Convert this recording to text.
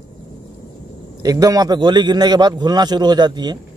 एकदम वहाँ पे गोली गिरने के बाद घुलना शुरू हो जाती है।